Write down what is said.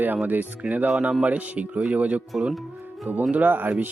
আমাদের স্ক্রিনে দেওয়া নাম্বারে শীঘ্রই যোগাযোগ করুন। তো বন্ধুরা, আর বেশি।